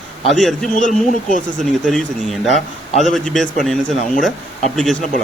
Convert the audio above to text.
அதிகரித்து முதல் 3 கோர்சஸ் நீங்கள் தெரிவு செஞ்சீங்கன்னா அதை வச்சு பேஸ் பண்ணி என்ன செய்யலாம், உங்களோட அப்ளிகேஷனை போடலாம்.